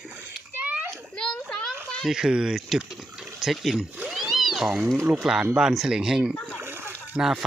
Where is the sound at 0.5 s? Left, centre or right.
Right.